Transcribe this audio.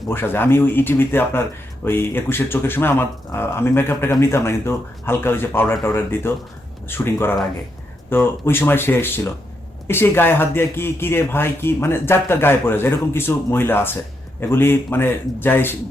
বসা যায়। আমি ওই ইটিভিতে আপনার ওই 21-এর চোখের সময় আমি makeup take up নিতাম না, কিন্তু হালকা ওই যে পাউডার টাউডার দিত শুটিং করার আগে। তো ওই সময় সে এসেছিল, এসে গায়ে হাত দিয়ে কি কি রে ভাই কি, মানে যার তার গায়ে পড়ে যায়, এরকম কিছু মহিলা আছে। এগুলি মানে যাই।